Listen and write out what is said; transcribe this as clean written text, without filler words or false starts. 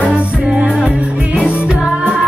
Myself.